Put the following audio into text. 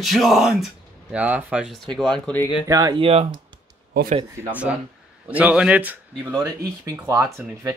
Deutschland! Ja, falsches Trikot an, Kollege. Ja, ihr. Hoffe. Jetzt ist die Lampe an. Und jetzt? Liebe Leute, ich bin Kroatien und ich werde